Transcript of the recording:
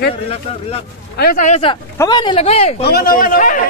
Relax, relax. Ayos, ayos ah. Hawan nilagay. Hawan, hawan, hawan.